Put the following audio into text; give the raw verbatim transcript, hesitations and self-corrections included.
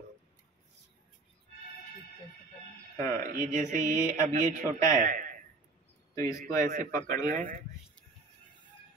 हाँ, ये जैसे ये अब ये छोटा है तो इसको ऐसे पकड़ना है।